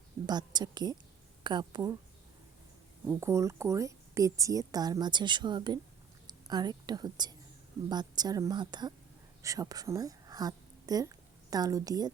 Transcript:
বাচ্চাকে কাপড় গোল করে পেঁচিয়ে তার মাঝে শোয়াবেন। আরেকটা হচ্ছে বাচ্চার মাথা সবসময় হাতের তালু দিয়ে।